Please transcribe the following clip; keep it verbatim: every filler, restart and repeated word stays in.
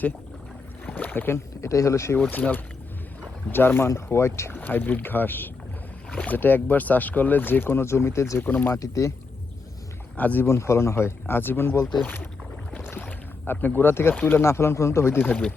দেখেন, এটাই হলো সেই original German white hybrid ঘাস, যেটা একবার চাষ করলে যে কোনো জমিতে, যে কোনো মাটিতে আজীবন ফলন হয়। আজীবন বলতে আপনি গোড়া থেকে তুলে না ফেলান পর্যন্ত হইতেই থাকবে।